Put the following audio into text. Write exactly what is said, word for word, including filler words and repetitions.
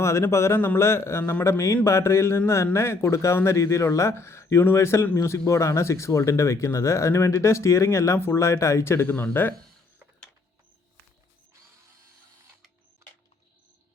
അതിന് പകരം നമ്മൾ നമ്മുടെ മെയിൻ ബാറ്ററിയിൽ നിന്ന് തന്നെ കൊടുക്കാവുന്ന രീതിയിലുള്ള യൂണിവേഴ്സൽ മ്യൂസിക് ബോർഡാണ് സിക്സ് വോൾട്ടിന്റെ വെക്കുന്നത്. അതിന് വേണ്ടിയിട്ട് സ്റ്റിയറിംഗ് എല്ലാം ഫുള്ളായിട്ട് അഴിച്ചെടുക്കുന്നുണ്ട്.